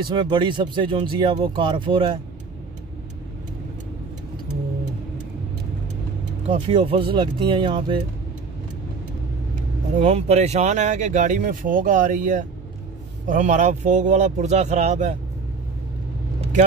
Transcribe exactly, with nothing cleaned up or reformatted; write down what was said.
इसमें बड़ी सबसे जो सी है वो कारफोर है। तो काफ़ी ऑफर्स लगती हैं यहाँ पे। और हम परेशान हैं कि गाड़ी में फोग आ रही है और हमारा फोग वाला पुर्ज़ा ख़राब है। क्या।